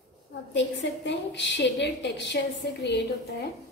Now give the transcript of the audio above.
आप देख सकते हैं एक शेडेड टेक्सचर इससे क्रिएट होता है।